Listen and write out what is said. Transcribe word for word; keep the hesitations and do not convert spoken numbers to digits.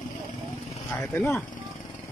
Ah, ito na.